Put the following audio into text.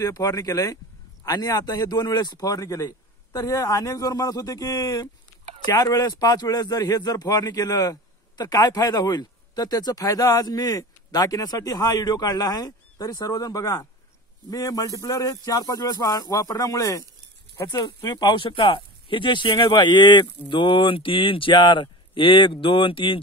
फवारणी केलंय आणि आता हे 2 वेळेस फवारणी केलंय. तर हे अनेक जण म्हणत होते की 4 वेळेस 5 वेळेस जर हे जर फवारणी केलं तर काय फायदा होईल, तर त्याचा फायदा आज मी दाखवण्यासाठी हा व्हिडिओ काढला आहे. तरी सर्वजण बघा, मी मल्टीप्लेअर हे 4-5 वेळेस वापरण्यामुळे ह्याचं तुम्ही पाहू शकता, हे जे शेंग आहे बघा, 1 2 3 4, 1 2 3.